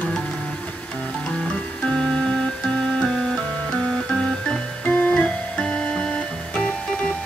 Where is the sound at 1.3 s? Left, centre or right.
Centre.